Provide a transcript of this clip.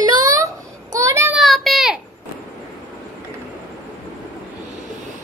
Hello, कौन है वहाँ पे?